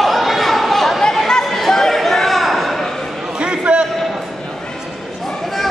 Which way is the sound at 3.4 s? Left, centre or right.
Right.